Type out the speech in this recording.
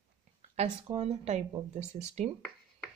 Ascon type of the system.